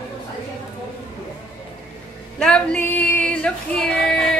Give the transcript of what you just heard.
Lovely! Look here!